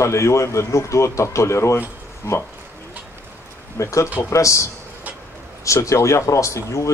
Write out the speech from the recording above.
Ta lejojmë dhe nuk duhet ta tolerojmë më. Me këtë po pres që t'jua jap rastin juve.